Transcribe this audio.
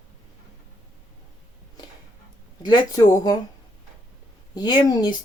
Для цього ємність.